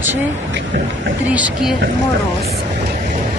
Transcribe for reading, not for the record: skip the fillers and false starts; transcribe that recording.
Чи трішки мороз.